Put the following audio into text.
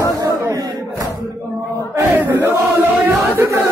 اے دل والو یاد۔